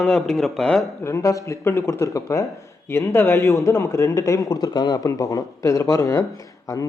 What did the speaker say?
அப்படிங்கிறப்ப ரெண்டாக ஸ்ப்ளிட் பண்ணி கொடுத்துருக்கப்ப எந்த வேல்யூ வந்து நமக்கு ரெண்டு டைம் கொடுத்துருக்காங்க அப்படின்னு பார்க்கணும். இப்போ இதில் பாருங்கள்.